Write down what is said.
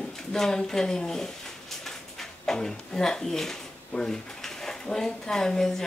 Don't tell him yet. When? Not yet. When? When time is